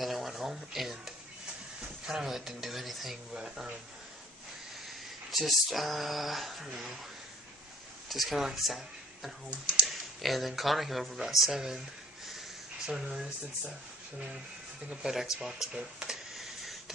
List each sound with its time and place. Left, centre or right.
0.0 s a sound: centre
2.0 s speech: centre
3.3 s speech: centre
5.3 s speech: centre
8.1 s speech: centre
12.8 s speech: centre
14.9 s speech: centre
16.3 s a sound: centre